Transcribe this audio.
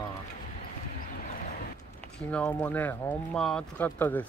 昨日もね、ほんま暑かったです。